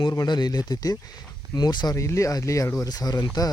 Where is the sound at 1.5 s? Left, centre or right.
Left.